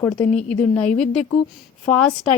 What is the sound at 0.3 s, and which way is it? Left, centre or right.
Speech, left.